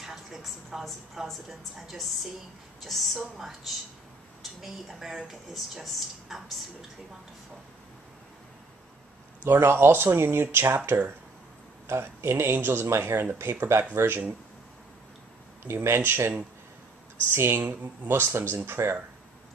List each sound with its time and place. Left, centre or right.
0.0 s a woman's voice: centre
9.4 s speech: right
10.9 s speech: right
11.9 s speech: right
15.6 s speech: right